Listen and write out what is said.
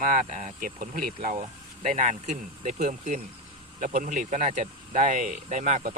มารถเก็บผลผลิตเราได้นานขึ้นได้เพิ่มขึ้น และผลผลิตก็น่าจะได้มากกว่า